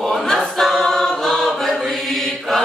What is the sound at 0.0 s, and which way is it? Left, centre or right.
Choir, centre.